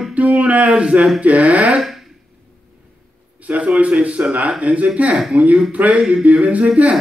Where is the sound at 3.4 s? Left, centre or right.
Right.